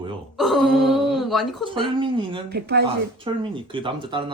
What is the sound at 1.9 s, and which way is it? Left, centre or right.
Speech, centre.